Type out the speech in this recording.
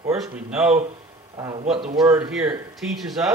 Course, we know what the word here teaches us.